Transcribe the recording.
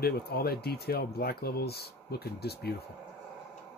It with all that detail and black levels, looking just beautiful.